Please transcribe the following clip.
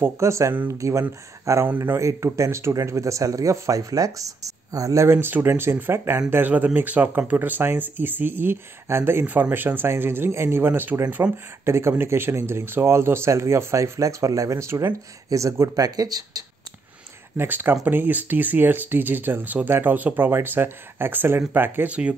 Focus and given around 8 to 10 students with a salary of 5 lakhs. 11 students in fact, and there was a mix of computer science, ECE and the information science engineering, and even a student from telecommunication engineering. So all those salary of 5 lakhs for 11 students is a good package. Next company is TCS Digital. So that also provides an excellent package. So you